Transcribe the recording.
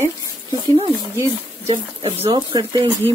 क्योंकि ना ये जब एब्जॉर्ब करते हैं घी।